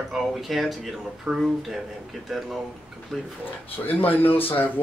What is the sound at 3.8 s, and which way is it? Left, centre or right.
Speech, left.